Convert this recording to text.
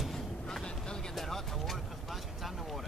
Doesn't get that hot in the water because most of it's underwater.